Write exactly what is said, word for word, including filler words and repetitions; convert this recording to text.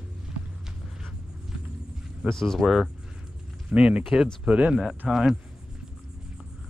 This is where me and the kids put in that time.